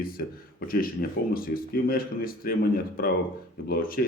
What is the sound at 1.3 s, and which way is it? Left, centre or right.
A man's voice, left.